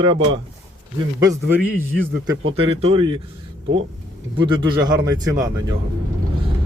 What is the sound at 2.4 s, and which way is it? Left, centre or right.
Speech, right.